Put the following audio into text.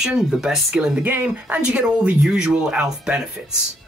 The best skill in the game, and you get all the usual elf benefits.